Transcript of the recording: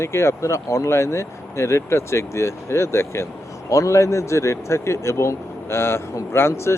অনেকে আপনারা অনলাইনে রেটটা চেক দিয়ে দেখেন, অনলাইনে যে রেট থাকে এবং ব্রাঞ্চে।